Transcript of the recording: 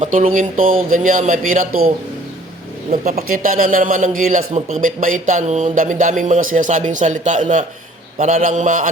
Matulungin to, ganyan, may pira to. Nagpapakita na naman ng gilas, magpagbait-baitan, dami-daming mga sinasabing salita na para lang.